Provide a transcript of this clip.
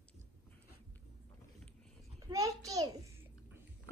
Christian.